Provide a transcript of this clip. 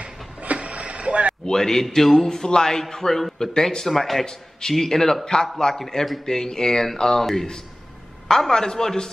What it do, flight crew? But thanks to my ex, she ended up cock blocking everything, and I might as well just.